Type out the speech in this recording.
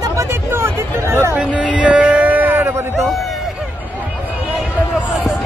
Dapat dito, dito na. Happy New Year! Dapat dito.